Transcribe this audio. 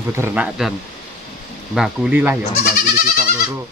Beternak dan mbakuli lah ya, mbakuli sitok loro.